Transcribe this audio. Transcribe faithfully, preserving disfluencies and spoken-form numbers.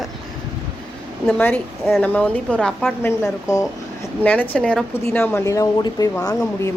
இந்த மாதிரி நம்ம வந்து இப்போ ஒரு அப்பார்ட்மெண்ட்டில் இருக்கோம், நினச்ச நேரம் புதினா மல்லிலாம் ஓடி போய் வாங்க முடிய.